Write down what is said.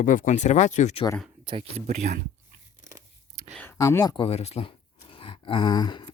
Робив консервацію вчора, це якийсь бур'ян. А морква виросла.